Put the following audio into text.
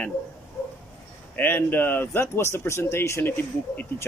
And that was the presentation iti book iti.